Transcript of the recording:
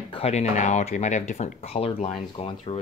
Cut in and out, or you might have different colored lines going through.